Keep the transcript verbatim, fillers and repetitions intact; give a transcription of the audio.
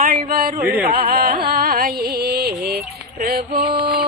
வாழ்வருள்வாயே பிரபோ.